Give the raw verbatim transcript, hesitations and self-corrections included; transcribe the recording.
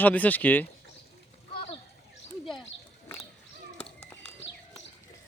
দিছিস কি?